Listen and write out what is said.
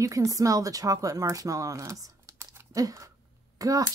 You can smell the chocolate and marshmallow in this. Ugh, gosh.